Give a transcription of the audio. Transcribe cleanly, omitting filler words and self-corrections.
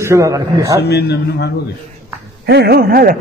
الشباب على كل حال. سمينا منهم هالوقت. إيه هو هذا.